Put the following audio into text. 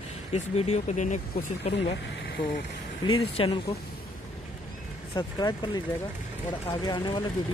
इस वीडियो को देने की कोशिश करूँगा। तो प्लीज़ इस चैनल को सब्सक्राइब कर लीजिएगा और आगे आने वाले वीडियो।